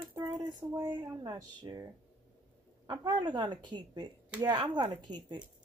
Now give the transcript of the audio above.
Throw this away? I'm not sure. I'm probably going to keep it. Yeah, I'm going to keep it.